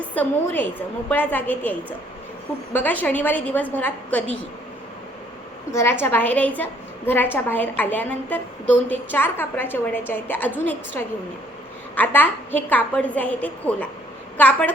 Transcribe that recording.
समोर यायचं, मोकळ्या जागेत यायचं. बघा, शनिवारी दिवसभरात कधीही घराच्या बाहेर यायचं. घराच्या बाहेर आल्यानंतर 2 ते 4 कापराच्या वड्या ज्या आहेत त्या अजून एक्स्ट्रा घेऊन या. आता हे कापड जे आहे ते खोला. कापड.